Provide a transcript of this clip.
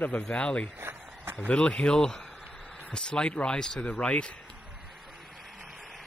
Of a valley, a little hill, a slight rise to the right.